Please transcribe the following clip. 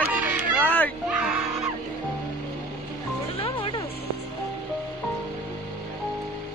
Photo.